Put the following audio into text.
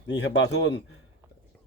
นี่ครับบ่าวโทน